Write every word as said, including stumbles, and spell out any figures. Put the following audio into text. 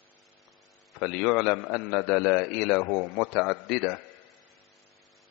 فليعلم أن دلائله متعددة.